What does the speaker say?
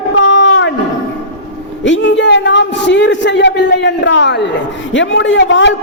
இங்கே நாம் சீர் செய்யவில்லை என்றால் எம்முடைய வாழ்க்கை.